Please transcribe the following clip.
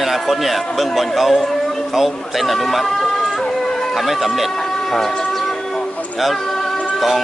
อนาคตเนี่ยเบื้องบนเขาเซ็นอนุมัติ ทำให้สำเร็จ แล้ว กอง